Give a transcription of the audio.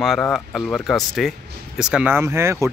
हमारा अलवर का स्टे, इसका नाम है।